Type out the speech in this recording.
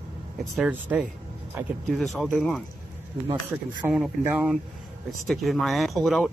It's there to stay. I could do this all day long. Move my freaking phone up and down. I stick it in my ass, pull it out.